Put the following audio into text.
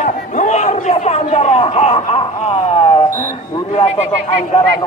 Luar biasa Anggara. Inilah sosok Anggara.